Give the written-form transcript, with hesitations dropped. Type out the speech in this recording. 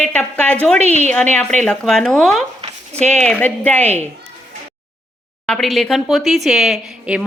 ટપકા જોડી અને આપણે લખવાનું છે બધાએ. આપણી લેખન પોથી છે એ.